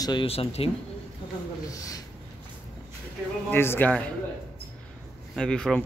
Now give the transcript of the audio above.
Show you something. This guy, maybe from.